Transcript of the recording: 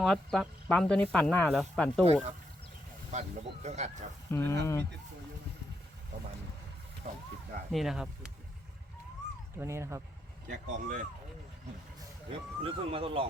ออสปั๊มตัวนี้ปั่นหน้าเหรอ ปั่นตู้ ครับ ปั่นระบบเครื่องอัดครับ อืม ประมาณ2 ขีดได้ นี่นะครับ ตัวนี้นะครับ แกะกล่องเลย หรือเพิ่งมาทดลอง